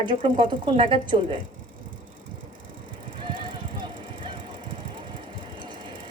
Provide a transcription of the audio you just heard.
কার্যক্রম কতক্ষণ নাগাদ চলবে?